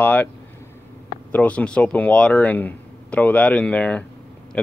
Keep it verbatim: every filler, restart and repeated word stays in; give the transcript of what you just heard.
Hot, throw some soap and water and throw that in there.